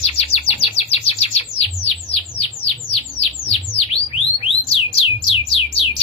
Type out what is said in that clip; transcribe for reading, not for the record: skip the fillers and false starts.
(no speech)